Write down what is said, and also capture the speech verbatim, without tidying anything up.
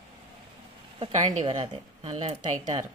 இப்போ கழண்டி வராது, நல்லா டைட்டாக இருக்கும்.